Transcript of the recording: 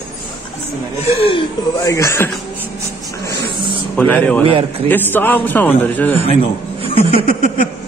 होला रे होला। We are crazy. ए, सब उसमा भन्दो रहेछ त। I know.